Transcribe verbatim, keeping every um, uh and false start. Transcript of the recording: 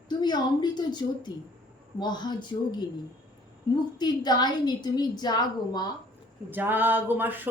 তুমি অমৃত জ্যোতি, মহাযোগিনী, মুক্তিদায়িনী, তুমি জাগো মা। জাগো মা।